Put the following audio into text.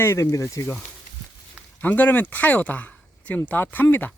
해야 됩니다, 지금. 안 그러면 타요, 다. 지금 다 탑니다.